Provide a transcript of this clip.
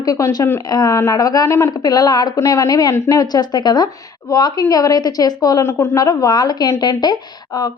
కొంచెం నడవగానే మనకి పిల్లలు ఆడుకునేవనేవి వెంటనే వచ్చేస్తాయి కదా. వాకింగ్ ఎవరైతే చేసుకోవాలనుకుంటున్నారో వాళ్ళకి ఏంటంటే.